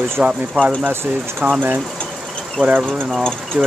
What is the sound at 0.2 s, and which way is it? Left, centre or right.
Speech, right.